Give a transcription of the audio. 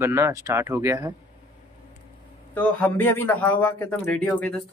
बनना स्टार्ट हो गया है। तो हम भी अभी नहा हुआ के एकदम रेडी हो गए दोस्तों।